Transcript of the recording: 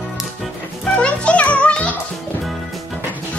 Orange and orange.